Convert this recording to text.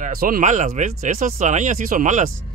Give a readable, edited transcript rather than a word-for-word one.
Son malas, ¿ves? Esas arañas sí son malas.